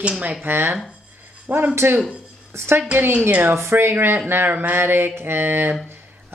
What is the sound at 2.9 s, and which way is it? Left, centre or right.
Speech, right.